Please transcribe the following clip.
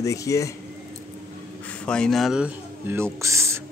देखिए final looks.